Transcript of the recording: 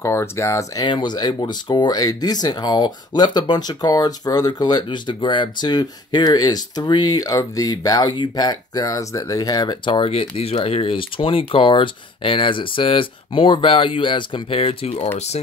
cards, guys, and was able to score a decent haul. Left a bunch of cards for other collectors to grab too. Here is three of the value pack, guys, that they have at Target. These right here is 20 cards, and as it says, more value as compared to our